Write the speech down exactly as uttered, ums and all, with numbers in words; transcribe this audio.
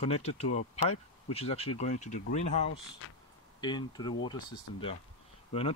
Connected to a pipe which is actually going to the greenhouse into the water system there. We are not